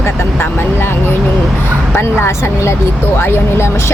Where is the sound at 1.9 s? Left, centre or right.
Left.